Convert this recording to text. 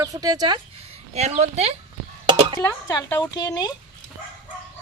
ফুটে যাক, এর মধ্যে চালটা উঠিয়ে নিই।